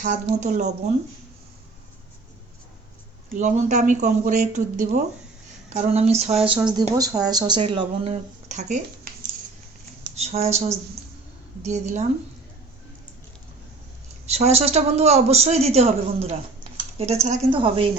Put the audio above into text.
স্বাদ মতো লবণ। লবণটা আমি কম করে একটু দেব, কারণ আমি সয়া সস দেবো, সয়া সসের লবণ থাকে। সয়া সস দিয়ে দিলাম। সয়া সসটা বন্ধু অবশ্যই দিতে হবে বন্ধুরা, এটা ছাড়া কিন্তু হবেই না।